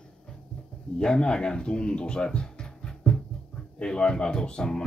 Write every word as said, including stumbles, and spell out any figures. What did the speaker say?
Jämäkän tuntuset. Ei lainkaan tuu semmonen.